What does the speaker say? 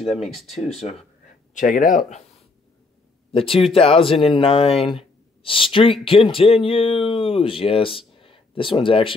That makes two, so check it out. The 2009 Streak Continues. Yes, this one's actually